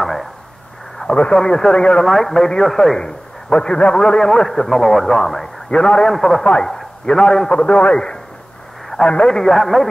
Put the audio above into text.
Army. There's some of you sitting here tonight, maybe you're saved, but you've never really enlisted in the Lord's army. You're not in for the fight. You're not in for the duration. And maybe